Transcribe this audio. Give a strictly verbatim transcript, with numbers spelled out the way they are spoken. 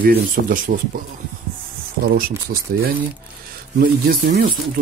Уверен, все дошло в, в хорошем состоянии. Но единственный минус,